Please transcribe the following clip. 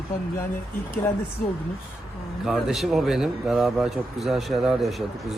Efendim yani ilk gelen de siz oldunuz. Kardeşim o benim. Beraber çok güzel şeyler yaşadık.